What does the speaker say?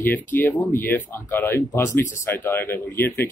Եւ Կիևում, եւ Անկարայում բազմիցս հայտարարել է, որ երբեք։